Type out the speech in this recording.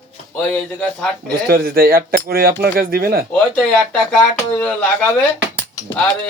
ওই এই জায়গায় থাকবে। বুঝতে পারছি। তাই একটা করে আপনার কাছে দিবে না? ওই তো একটা কাঠ ওই লাগাবে আর।